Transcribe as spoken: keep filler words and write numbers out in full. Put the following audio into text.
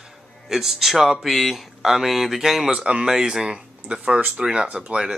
It's choppy. I mean, the game was amazing the first three nights I played it.